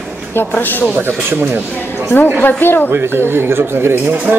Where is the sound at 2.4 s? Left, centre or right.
Left.